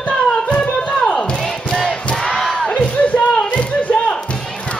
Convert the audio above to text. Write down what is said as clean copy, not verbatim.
到，追不到！林志祥，林志祥。